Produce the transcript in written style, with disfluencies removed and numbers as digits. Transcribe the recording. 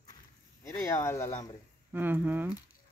Mire, ya va el alambre.